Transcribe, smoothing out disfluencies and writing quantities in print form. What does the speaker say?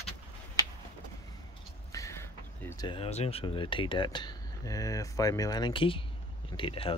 Here's the housing, so I'm going to take that 5mm Allen key and take the housing.